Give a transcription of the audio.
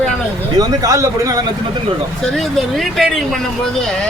இது வந்து காலில் போட்டீங்கன்னா நல்லா மெத்து மெத்துன்னு இருக்கும். சரி, இந்த ரீடைனிங் பண்ணும்போது.